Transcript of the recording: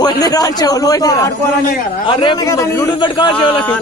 అరే, బ్లూటూత్ పెట్టుకోవాలి చెవులకి.